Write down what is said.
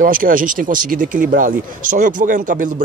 Eu acho que a gente tem conseguido equilibrar ali. Só eu que vou ganhando o cabelo do